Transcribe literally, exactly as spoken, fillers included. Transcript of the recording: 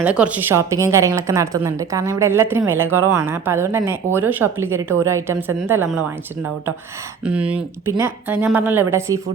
നമ്മൾ കുറച്ച് ഷോപ്പിങ്ങും കാര്യങ്ങളൊക്കെ നടത്തുന്നുണ്ട്. കാരണം ഇവിടെ എല്ലാത്തിനും വില കുറവാണ്. അപ്പോൾ അതുകൊണ്ട് തന്നെ ഓരോ ഷോപ്പിൽ കയറിയിട്ട് ഓരോ ഐറ്റംസ് എന്തായാലും നമ്മൾ വാങ്ങിച്ചിട്ടുണ്ടാവും കേട്ടോ. പിന്നെ ഞാൻ പറഞ്ഞല്ലോ, ഇവിടെ സീ ഫുഡ്.